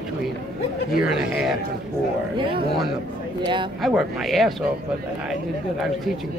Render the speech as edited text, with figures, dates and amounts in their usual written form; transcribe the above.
Between year and a half and 4. It was wonderful. Yeah. I worked my ass off, but I did good. I was teaching.